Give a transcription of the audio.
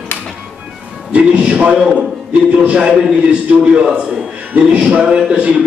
যিনি স্বয়ং, ডিপজল সাহেবের নিজের স্টুডিও আছে, যিনি স্বয়ং একটা শিল্পী।